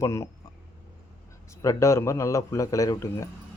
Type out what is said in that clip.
பண்ணணும். ஸ்ப்ரெட் ஆகிற மாதிரி நல்லா ஃபுல்லாக கிளறி விட்டுங்க.